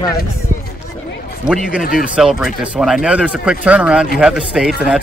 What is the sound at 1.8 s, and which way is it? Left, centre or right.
Speech, left.